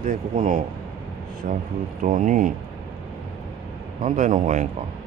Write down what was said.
で、ここのシャフトに反対の方がええんか。